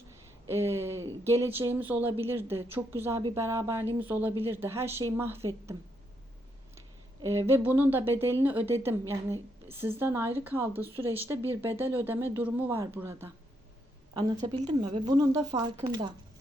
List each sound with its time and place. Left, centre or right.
0.4 s a woman's voice: centre